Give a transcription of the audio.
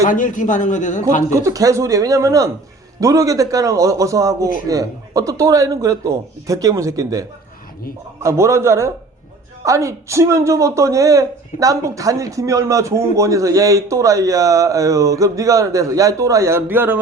단일팀 하는 거에 대해서는 반대. 그것도 개소리예요. 왜냐면은 노력의 대가는 어서 하고. 그치. 예. 어떤 또라이는 그래 또 대깨문 새끼인데. 아니. 아, 뭐라는 줄 알아요? 아니 지면 좀 어떠니? 남북 단일팀이 얼마나 좋은 거니? 해서 얘 이 또라이야. 아유 그럼 네가 그래서 야 이 또라이야. 네가 그러면.